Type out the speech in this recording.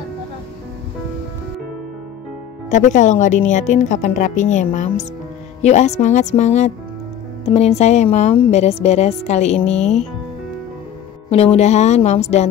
Tapi kalau nggak diniatin kapan rapinya ya Mams? Yuk ah, semangat semangat. Temenin saya ya Mam, beres-beres kali ini. Mudah-mudahan Mams dan